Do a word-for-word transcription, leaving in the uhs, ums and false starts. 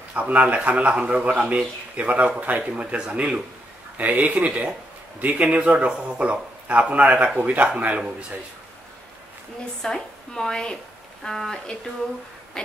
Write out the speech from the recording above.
আপোনাৰ লেখা মেলা সন্দৰ্ভত আমি কেইবাটাও কথা ইতিমধ্যে জানিলোঁ। এইখিনিতে ডি কে নিউজৰ দৰ্শকসকলক আপোনাৰ এটা কবিতা শুনাই ল'ব বিচাৰিছোঁ। নিশ্চয়, মই এইটো।